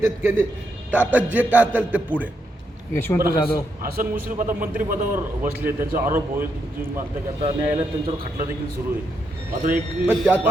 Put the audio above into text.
केली, तर आता जे काय असेल ते पुढे. यशवंत जाधव. हसन मुश्रीफ आता मंत्रिपदावर बसले, त्यांचा आरोप होईल, तुमची मागता की आता न्यायालयात त्यांच्यावर खटला देखील सुरू आहे. मात्र एक पण ते आता.